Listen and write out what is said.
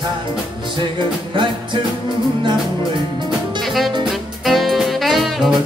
Time to say goodnight to Napoli.